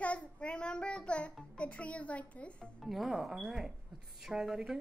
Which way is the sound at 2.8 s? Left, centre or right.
Centre.